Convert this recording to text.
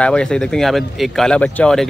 जैसे देखते हैं यहाँ पे एक काला बच्चा और एक।